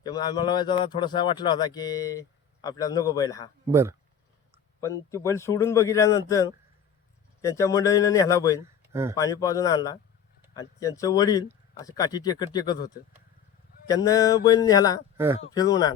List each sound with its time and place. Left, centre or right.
0.0 s speech: centre
3.7 s speech: centre
4.8 s speech: centre
8.6 s a sound: centre
9.1 s speech: centre